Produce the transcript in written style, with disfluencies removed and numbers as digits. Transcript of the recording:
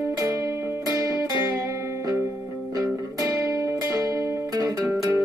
(no speech)